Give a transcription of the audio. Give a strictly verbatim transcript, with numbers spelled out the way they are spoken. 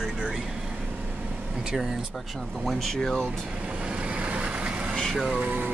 Very dirty. Interior inspection of the windshield shows.